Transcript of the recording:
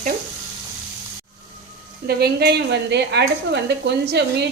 இந்த வெங்காயம் வந்து அடுப்பு வந்து கொஞ்சம்.